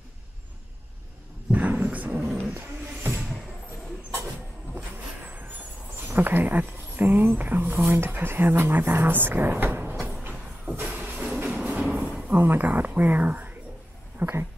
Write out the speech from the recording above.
That looks old. Okay, I think I'm going to put him in my basket. Oh my god, where? Okay.